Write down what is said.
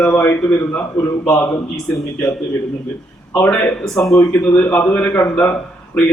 ആയിട്ട് വരുന്ന ഒരു ഭാഗം ഈ സിനിമയ്ക്കകത്ത് വരുന്നുണ്ട്. അവിടെ സംഭവിക്കുന്നത് അതുവരെ കണ്ട പ്രിയ